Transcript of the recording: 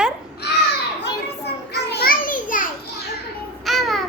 મળી જાય. આમાં.